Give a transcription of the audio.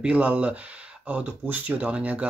Bilal dopustio da ona njega